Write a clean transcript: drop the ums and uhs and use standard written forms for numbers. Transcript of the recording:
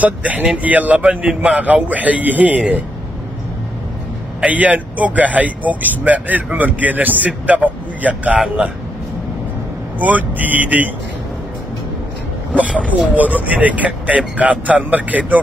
Saddex nin iyo laba nin ma aqaan waxay yihiine ayaan ogahay oo Ismaaciil Cumar Geele si dhaba u yaqaana oo diiday waxa uu wado inay ka qayb qaataan markay dhowr.